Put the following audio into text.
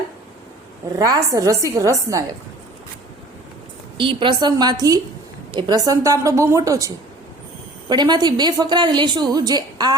રાસ રસિક રસનાયક. એ પ્રસંગમાંથી, એ પ્રસંગ તો આપણો બહુ મોટો છે, પણ એમાંથી બે ફકરા જ લેશું જે આ.